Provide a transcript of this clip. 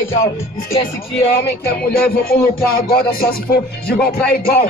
Legal. Esquece que é homem, que é mulher, vamos lutar agora só se for de igual pra igual.